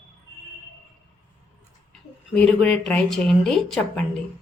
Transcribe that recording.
మీరు కూడా ట్రై చేయండి, చెప్పండి.